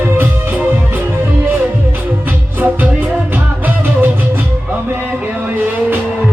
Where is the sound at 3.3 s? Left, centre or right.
Right.